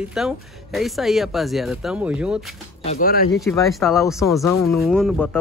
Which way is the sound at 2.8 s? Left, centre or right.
Left.